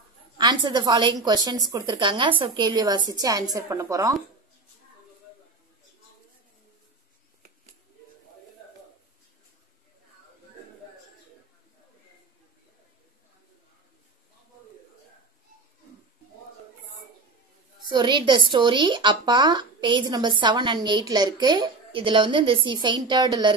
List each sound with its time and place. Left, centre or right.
0.4 s a woman's voice: centre
17.8 s speech: centre